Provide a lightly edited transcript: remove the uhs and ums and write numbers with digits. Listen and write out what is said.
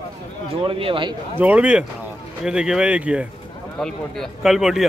जोड़ भी है भाई। जोड़ भी है। हाँ। ये देखिए भाई एक ही है। कल पोटिया। कल पोटिया।